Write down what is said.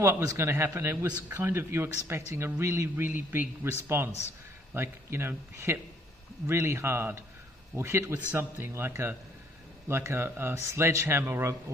What was going to happen, it was kind of, you're expecting a really, really big response, like, you know, hit really hard or hit with something like a sledgehammer or